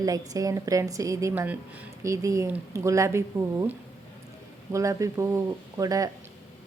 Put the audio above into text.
Like చేయండి friends. ఇది గులాబీ పువ్వు. గులాబీ పువ్వు కూడా.